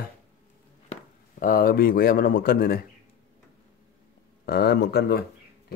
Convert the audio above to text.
Cái bì của em nó là 1 cân rồi này. Đấy, 1 cân rồi.